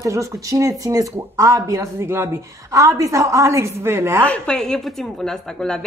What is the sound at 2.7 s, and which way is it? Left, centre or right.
A man's voice, right.